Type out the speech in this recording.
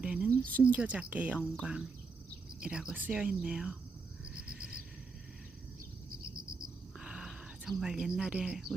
노래는 순교자께 영광이라고 쓰여 있네요. 아, 정말 옛날에.